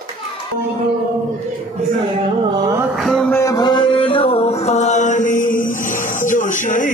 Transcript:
आँख में भर लो पानी जो।